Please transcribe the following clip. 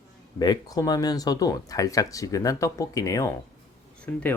매콤하면서도 달짝지근한 떡볶이네요. 순대와.